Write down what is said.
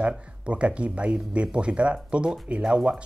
Porque aquí va a ir depositada todo el agua.